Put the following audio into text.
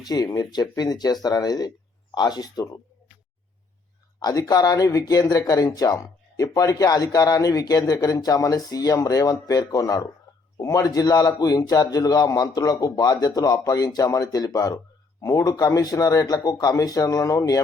మీరు చెప్పింది చేస్తారనేది ఆశిస్తుర్రు. అధికారాన్ని వికేంద్రీకరించాం. ఇప్పటికే అధికారాన్ని వికేంద్రీకరించామని సీఎం రేవంత్ పేర్కొన్నాడు. ఉమ్మడి జిల్లాలకు ఇన్ఛార్జీలుగా మంత్రులకు బాధ్యతలు అప్పగించామని తెలిపారు. 3 కమిషనరేట్లకు కమిషనర్లను.